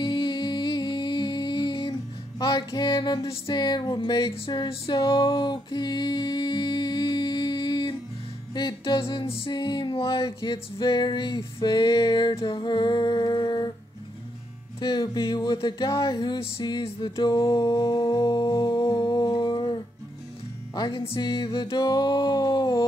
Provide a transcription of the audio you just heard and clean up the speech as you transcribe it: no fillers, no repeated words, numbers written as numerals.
I can't understand what makes her so keen. It doesn't seem like it's very fair to her to be with a guy who sees the door. I can see the door.